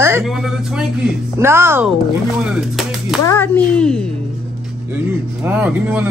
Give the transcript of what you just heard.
Give me one of the Twinkies. No. Give me one of the Twinkies. Rodney. Yo, you drunk. Give me one of